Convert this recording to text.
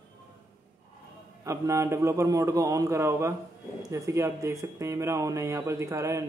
अपना developer mode को on करा होगा। जैसे कि आप देख सकते हैं मेरा ऑन है, यहाँ पर दिखा रहा है।